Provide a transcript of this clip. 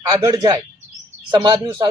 આગળ જાય, સમાજનું સારું.